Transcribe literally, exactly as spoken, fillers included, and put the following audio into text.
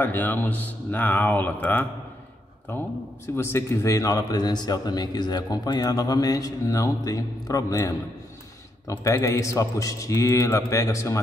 Trabalhamos na aula, tá? Então, se você que veio na aula presencial também quiser acompanhar novamente, não tem problema. Então, pega aí sua apostila, pega seu